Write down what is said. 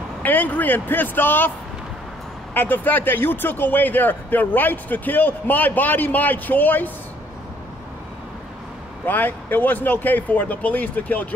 Angry and pissed off at the fact that you took away their rights to kill, my body, my choice. Right? It wasn't okay for the police to kill